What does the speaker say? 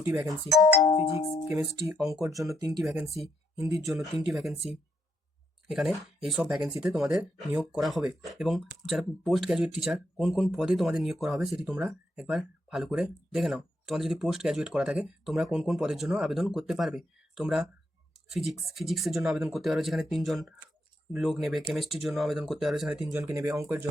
দুটি vacancy, physics, chemistry, অঙ্কর জন্য তিনটি ভ্যাকেন্সি, হিন্দির জন্য তিনটি ভ্যাকেন্সি। এখানে এইসব ভ্যাকেন্সিতে তোমাদের নিয়োগ করা হবে। এবং যারা post graduate teacher, কোন কোন পদে তোমাদের নিয়োগ করা হবে সেটি তোমরা একবার ভালো করে দেখে নাও। তোমাদের যদি পোস্ট গ্র্যাজুয়েট করা থাকে, তোমরা কোন কোন পদের জন্য আবেদন করতে পারবে। তোমরা ফিজিক্সের জন্য আবেদন করতে পারবে, যেখানে তিনজন লোক নেবে। কেমিস্ট্রির জন্য আবেদন করতে পারবে, সেখানে তিনজনকে নেবে। অঙ্কের জন্য।